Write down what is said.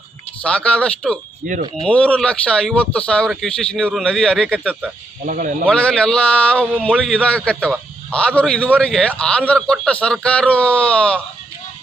ಸಾಕಾದಷ್ಟು ನೀರು. 3,50,000 ಕ್ಯೂಸೆಕ್ ನೀರು ನದಿ ಹರಿಯಕತ್ತ. ಹೊಲಗಳೆಲ್ಲ. ಒಳಗಲ್ಲಿ ಎಲ್ಲ ಮುಳುಗಿ ಇದಾಗಕತ್ತವ. ಆದರೂ ಇದುವರೆಗೆ ಆಂಧ್ರ ಕೊಟ್ಟ ಸರ್ಕಾರ.